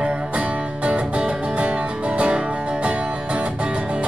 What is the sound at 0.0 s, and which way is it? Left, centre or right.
Music, right.